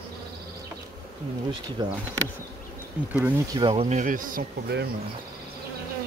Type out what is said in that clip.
Une ruche qui va, une colonie qui va remérer sans problème.